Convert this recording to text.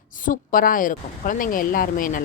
சூப்பராக இருக்கும். குழந்தைங்க எல்லாருமே நல்லா.